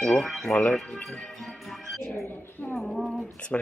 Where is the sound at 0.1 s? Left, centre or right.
Centre.